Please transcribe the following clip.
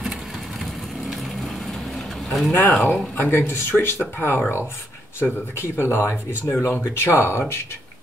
And now I'm going to switch the power off so that the Keepalive is no longer charged.